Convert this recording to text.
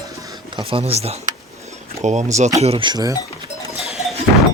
Kafanızda. Kovamızı atıyorum şuraya.